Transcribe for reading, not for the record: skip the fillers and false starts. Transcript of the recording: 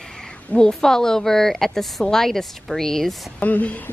Will fall over at the slightest breeze.